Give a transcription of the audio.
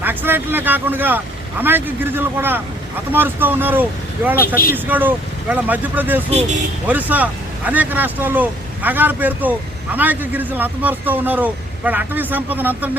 నక్సలైట్లనే కాకుండా అమాయక గిరిజనులు కూడా హతమారుస్తూ ఉన్నారు. ఇవాళ ఛత్తీస్గఢ్, ఇవాళ మధ్యప్రదేశ్, ఒరిస్సా అనేక రాష్ట్రాల్లో కగారు పేరుతో అమాయక గిరిజనులు హతమారుస్తూ ఉన్నారు. ఇవాళ అటవీ సంపదను అంతటినీ.